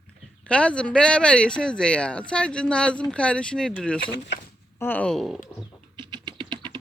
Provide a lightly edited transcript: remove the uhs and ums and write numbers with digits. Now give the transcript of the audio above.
Kazım beraber yesenize ya. Sadece Nazım kardeşini yediriyorsun. Oo.